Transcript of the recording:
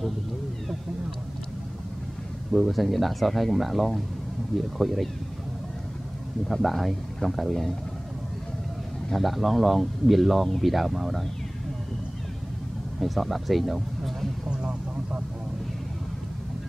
បើសិនជាដាក់សតហើយកុំដាក់ឡងវាខូចរិចខ្ញុំថាដាក់ហើយក្នុងកាត់រួចហើយថាដាក់ឡងឡងបៀលឡងពីដើមមកដែរហើយសតដាក់ផ្សេងទៅ ឡងផងសតផង។